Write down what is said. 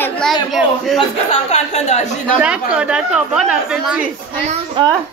I love your food. Parce que c'est encore en train d'agir. D'accord. Bon appétit. Hein?